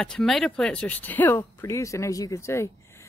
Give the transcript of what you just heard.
My tomato plants are still producing, as you can see.